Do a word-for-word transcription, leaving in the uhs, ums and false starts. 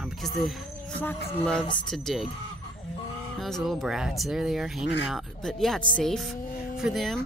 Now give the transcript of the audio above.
Because the flock loves to dig. Those little brats, there they are hanging out. But yeah, it's safe for them.